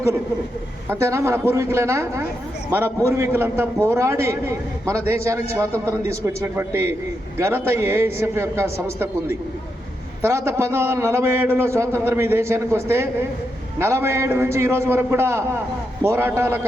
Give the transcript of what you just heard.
అంతేనా? మన పూర్వీకులేనా? మన పూర్వీకులంతా పోరాడి మన దేశానికి స్వాతంత్రం తీసుకొచ్చినటువంటి ఘనత ఏఐఎస్ఎఫ్ యొక్క సంస్థకు ఉంది. తర్వాత 1947లో స్వాతంత్రం ఈ దేశానికి వస్తే 47 నుంచి ఈ రోజు వరకు కూడా పోరాటాల.